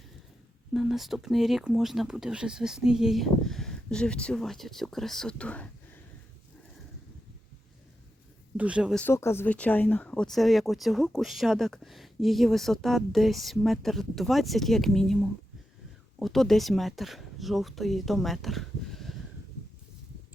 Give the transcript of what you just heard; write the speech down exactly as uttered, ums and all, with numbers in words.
На наступний рік можна буде вже з весни її живцювати, оцю красоту. Дуже висока, звичайно. Оце як оцього куща, так її висота десь метр двадцять, як мінімум. Ото десь метр, жовтої до метр.